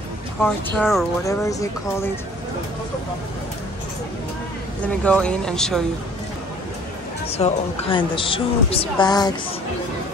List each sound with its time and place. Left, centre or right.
0.4 s speech: centre
1.2 s speech: centre
4.8 s speech: centre
7.2 s speech: centre